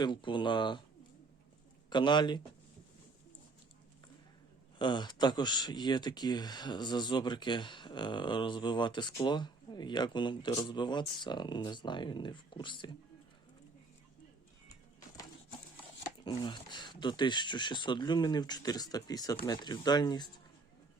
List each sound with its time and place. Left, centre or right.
0.0 s speech: left
1.9 s speech: centre
4.8 s speech: centre
16.2 s speech: centre